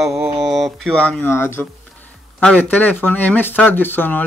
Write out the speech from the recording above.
Trovo più a mio agio. Vabbè, telefono e messaggi sono.